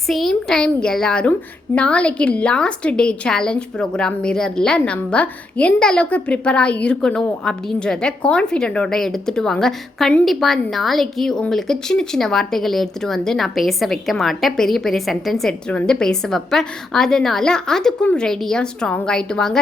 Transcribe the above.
Same time எல்லாரும் நாளைக்கு last day challenge program மிரரில் நம்ம எந்த அளவுக்கு ப்ரிப்பராக இருக்கணும் அப்படின்றத கான்ஃபிடென்ட்டோட எடுத்துகிட்டு வாங்க. கண்டிப்பாக நாளைக்கு உங்களுக்கு சின்ன சின்ன வார்த்தைகள் எடுத்துகிட்டு வந்து நான் பேச வைக்க மாட்டேன். பெரிய பெரிய சென்டென்ஸ் எடுத்துகிட்டு வந்து பேச வைப்பேன். அதனால் அதுக்கும் ரெடியாக ஸ்ட்ராங் ஆகிட்டு வாங்க.